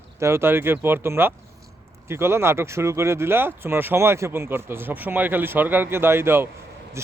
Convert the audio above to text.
13 তারিখের পর তোমরা কী করলো, নাটক শুরু করে দিলা, তোমরা সময় ক্ষেপণ করতেছো, সবসময় খালি সরকারকে দায়ী দাও যে।